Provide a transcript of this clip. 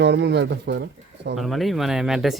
Normal mattress পায়রা। Normally মানে ম্যাড্রাসি।